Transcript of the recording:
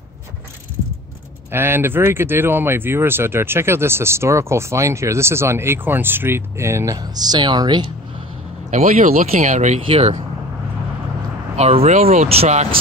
And a very good day to all my viewers out there. Check out this historical find here. This is on Acorn Street in Saint-Henri. And what you're looking at right here are railroad tracks.